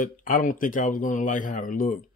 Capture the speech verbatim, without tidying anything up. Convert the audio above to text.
I don't think I was gonna like how it looked.